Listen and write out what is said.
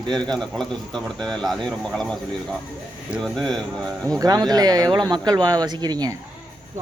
இருக்குது. அந்த குளத்தை சுத்தப்படுத்தவே இல்லை. அதையும் ரொம்ப காலமாக சொல்லியிருக்கோம். இது வந்து உங்கள் கிராமத்தில் எவ்வளோ மக்கள் வசிக்கிறீங்க?